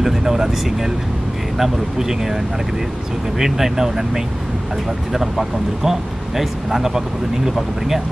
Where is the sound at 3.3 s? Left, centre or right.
Centre.